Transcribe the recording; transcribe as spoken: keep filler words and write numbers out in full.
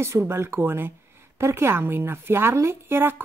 Sul balcone, perché amo innaffiarle e raccoglierle.